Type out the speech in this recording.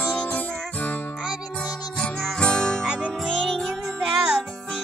I've been waiting in the velvet.